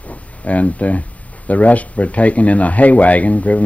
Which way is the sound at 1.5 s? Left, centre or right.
Left.